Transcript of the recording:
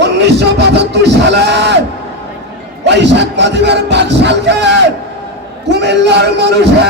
1975 সালে ওই শেখ মুজিবের বাকশালকে কুমিল্লার মানুষের।